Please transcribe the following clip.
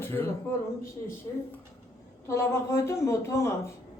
Şöyle korum şey. Dolaba koydun mu donar.